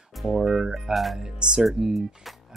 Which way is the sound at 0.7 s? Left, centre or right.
Centre.